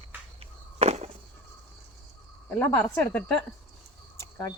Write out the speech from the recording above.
എല്ലാം പറിച്ചെടുത്തിട്ട്.